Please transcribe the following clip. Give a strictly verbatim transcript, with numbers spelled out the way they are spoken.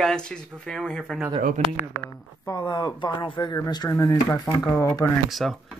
Guys, Cheesy Poofy, and we're here for another opening of the Fallout Vinyl Figure Mystery Minis by Funko opening. So,